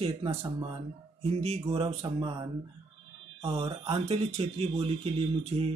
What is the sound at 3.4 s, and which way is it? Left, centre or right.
Speech, right.